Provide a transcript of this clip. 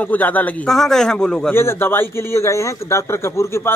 को ज्यादा लगी। कहाँ गए हैं वो लोग? ये दवाई के लिए गए हैं डॉक्टर कपूर के पास।